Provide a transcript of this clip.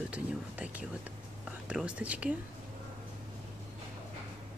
Тут у него вот такие вот отросточки.